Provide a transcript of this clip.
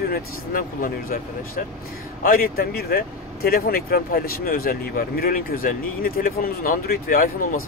Yöneticisinden kullanıyoruz arkadaşlar. Ayrıca bir de telefon ekran paylaşımı özelliği var. Mirrorlink özelliği. Yine telefonumuzun Android veya iPhone olması